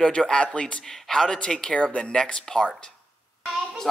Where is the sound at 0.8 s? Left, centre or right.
Centre.